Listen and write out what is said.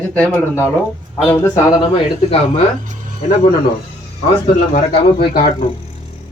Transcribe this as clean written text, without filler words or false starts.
தேமல் இருந்தாலும் அதை வந்து சாதாரணமாக எடுத்துக்காம என்ன பண்ணணும், ஹாஸ்பிட்டலில் மறக்காமல் போய் காட்டணும்.